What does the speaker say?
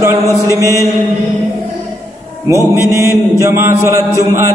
Muslimin, mukminin, jamaah salat Jumat.